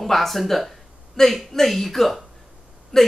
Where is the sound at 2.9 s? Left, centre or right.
Centre.